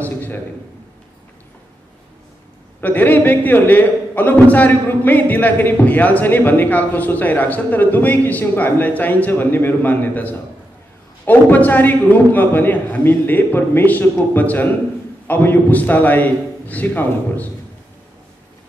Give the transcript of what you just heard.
शिक्षा दिनु। र धेरै व्यक्तिहरूले अनौपचारिक रूपमै दिँदाखेरि भइहाल्छ नि भन्ने खालको सोचाइ राख्छन्, तर दुवै किसिमको हामीलाई चाहिन्छ भन्ने मेरो मान्यता छ। औपचारिक रूपमा पनि हामीले परमेश्वरको वचन अब यो पुस्तालाई सिकाउनुपर्छ।